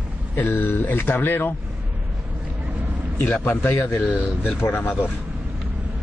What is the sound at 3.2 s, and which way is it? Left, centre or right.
Speech, left.